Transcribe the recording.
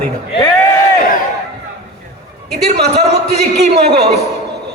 না। এদের মাথার মধ্যে যে কি মগজ।